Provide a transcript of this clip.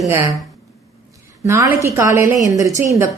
நாளைக்கு காலையில எந்திரிச்சு இந்த